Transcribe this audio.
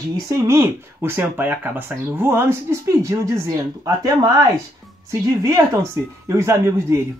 Isso em mim. O senpai acaba saindo voando e se despedindo, dizendo: até mais, se divirtam-se. E os amigos dele: